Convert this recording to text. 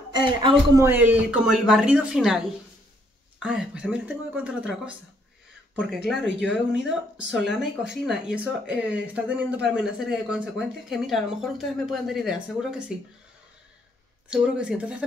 Hago como el barrido final. Ah, después también les tengo que contar otra cosa. Porque claro, yo he unido Solana y cocina y eso está teniendo para mí una serie de consecuencias que, mira, a lo mejor ustedes me pueden dar ideas, seguro que sí. Seguro que sí. Entonces.